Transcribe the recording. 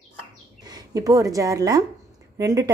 இப்போது ஒரு ஜாரில் 2.